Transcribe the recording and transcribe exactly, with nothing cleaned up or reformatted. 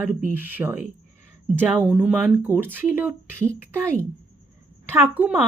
বিস্ময়, যা অনুমান করছিল ঠিক তাই। ঠাকুমা।